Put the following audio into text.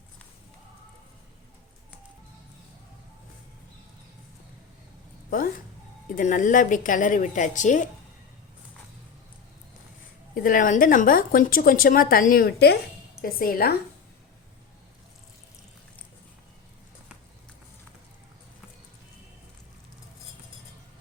இப்போ இது நல்லா இப்படி கிளறி விட்டாச்சு. இதில் வந்து நம்ம கொஞ்சம் கொஞ்சமாக தண்ணி விட்டு பிசையலாம்.